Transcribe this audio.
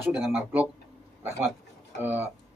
Dengan Marc Klok, Rahmat.